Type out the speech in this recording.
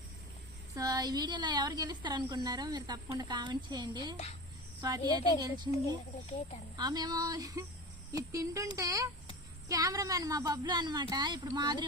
So ఈ వీడియోలో ఎవరు గెలుస్తారు అనుకున్నారో మీరు తప్పకుండా కామెంట్ చేయండి. స్వాతి అయితే గెలిచింది. మేము ఇది తింటుంటే కెమెరామ్యాన్ మా బబ్లు అనమాట. ఇప్పుడు మాధురి.